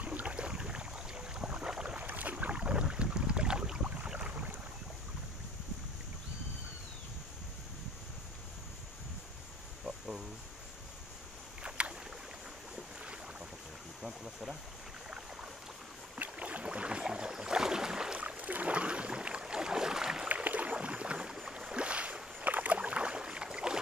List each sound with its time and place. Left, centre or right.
0.0 s boat: right
2.0 s boat: right
9.8 s a sound: centre
11.6 s rowboat: right
14.0 s a sound: centre
15.0 s boat: centre
16.2 s boat: right
18.4 s boat: right; by 20.2 s centre
20.2 s boat: right